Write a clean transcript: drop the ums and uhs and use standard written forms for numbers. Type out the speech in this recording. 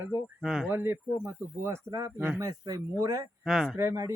ಓಲಿಪ್ಪು ಮತ್ತು ಭೂಅಸ್ತ್ರ, MI spray ಮೂರೇ spray ಮಾಡಿ.